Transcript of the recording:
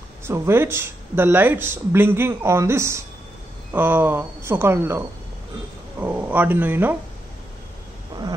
So wait, the lights blinking on this so-called Arduino Uno.